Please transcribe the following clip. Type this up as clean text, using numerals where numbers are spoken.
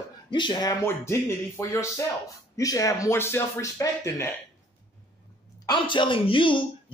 You should have more dignity for yourself. You should have more self-respect than that. I'm telling you,